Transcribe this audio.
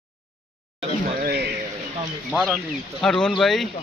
ہارون بھائی۔